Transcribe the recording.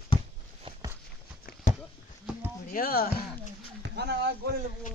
बढ़िया।